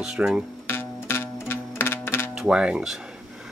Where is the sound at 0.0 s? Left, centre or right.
Centre.